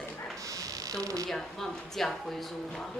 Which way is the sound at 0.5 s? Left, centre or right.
Right.